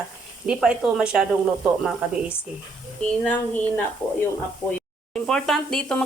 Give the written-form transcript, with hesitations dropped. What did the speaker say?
Hindi pa ito masyadong luto, mga ka-BAC. Hinang-hina po yung apoy. Important dito.